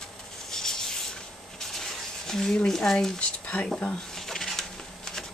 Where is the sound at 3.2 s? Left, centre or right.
Left.